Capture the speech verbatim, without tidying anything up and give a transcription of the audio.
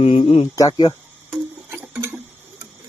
อืมจักอยู่.